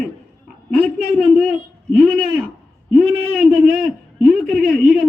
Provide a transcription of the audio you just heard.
ನಾಲ್ಕನೇದು ಬಂದು ಯುವನ್ಯಾಯ. ಯುವನ್ಯಾಯ ಅಂತಂದ್ರೆ ಯುವಕರಿಗೆ ಈಗ.